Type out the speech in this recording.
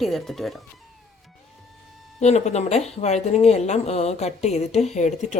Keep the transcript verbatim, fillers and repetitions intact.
ചെയ്തെടുത്തിട്ട് വരാം. ഞാനപ്പോൾ നമ്മുടെ വഴുതനങ്ങയെല്ലാം കട്ട് ചെയ്തിട്ട് എടുത്തിട്ടുണ്ട്.